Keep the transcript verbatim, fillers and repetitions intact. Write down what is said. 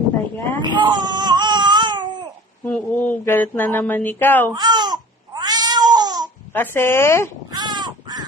Ayan. Oo, galit na naman ikaw. Kasi?